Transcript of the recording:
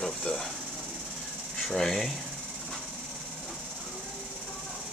Of the tray.